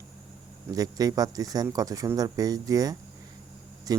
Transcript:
দেখতেই পাচ্ছেন কত সুন্দর পেস্ট দিয়ে।